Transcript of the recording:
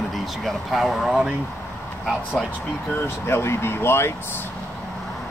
You got a power awning, outside speakers, LED lights.